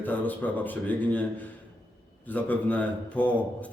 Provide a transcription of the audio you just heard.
Ta rozprawa przebiegnie zapewne po